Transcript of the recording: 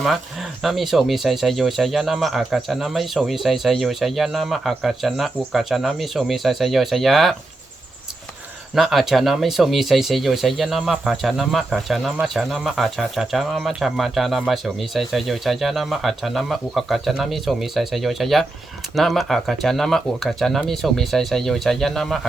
นะมิโสมิไสไสโย ชยะนะมะ อากาสะนะมิโสมิไสไสโย ชยะนะมะ อากาสะนะอุกาสะนะมิโสมิไสไสโย ชยะนะ อาชะนะมิโสมิไสไสโย ชยะนะมะ ภาชะนะมะ ภาชะนะมะ ชะนะมะ อาชาชาชะมะ มะชะมาจานะมะโสมิไสไสโย ชยะนะมะ อาชะนะมะ อุอากาสะนะมิโสมิไสไสโย ชยะนะมะ อากาสะนะมะ อุกาสะนะมิโสมิไสไสโย ชยะนะมะ อ